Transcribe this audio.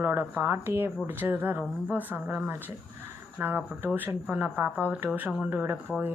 அவளோட பாட்டியே பிடிச்சது தான் ரொம்ப சங்கடமாச்சு. நாங்கள் அப்போ டியூஷன் போன பாப்பாவை டியூஷன் கொண்டு விட போய்.